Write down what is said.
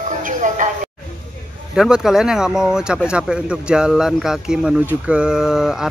Dan buat kalian yang nggak mau capek-capek untuk jalan kaki menuju ke